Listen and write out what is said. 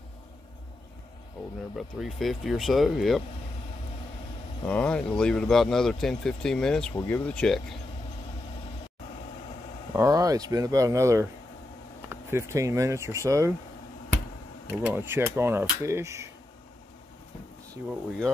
Holding there about 350 or so, yep. All right, we'll leave it about another 10-15 minutes. We'll give it a check. All right, it's been about another 15 minutes or so. We're going to check on our fish, see what we got.